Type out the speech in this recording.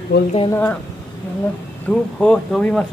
बोलते हैं ना, मतलब धूप हो तो भी मस्त।